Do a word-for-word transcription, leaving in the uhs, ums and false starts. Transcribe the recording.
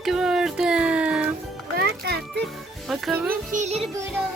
Gördüm. Bak artık Bakalım. Benim şeyleri böyle.